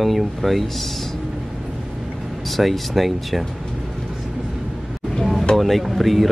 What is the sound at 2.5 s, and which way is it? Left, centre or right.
Speech, centre.